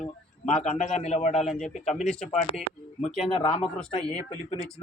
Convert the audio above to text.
మాకు అండగా నిలబడాలని చెప్పి కమ్యూనిస్ట్ పార్టీ ముఖ్యంగా రామకృష్ణ ఏ పిలుపునిచ్చినా.